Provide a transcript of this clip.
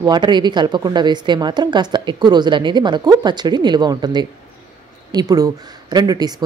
Water ఏవి కలపకుండా వేస్తే మాత్రం కాస్త ఎక్కువ రోజులు అనేది మనకు పచ్చడి నిల్వ ఉంటుంది. ఇప్పుడు 2 టీ స్పూన్.